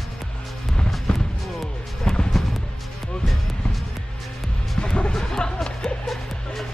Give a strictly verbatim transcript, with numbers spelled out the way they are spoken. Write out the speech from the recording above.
Ok.